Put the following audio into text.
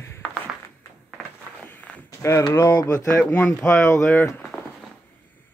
Got it all but that one pile there.